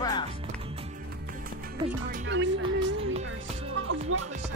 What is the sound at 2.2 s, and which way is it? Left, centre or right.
Speech, right.